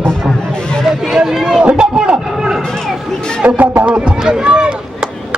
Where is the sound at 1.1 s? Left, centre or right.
Centre.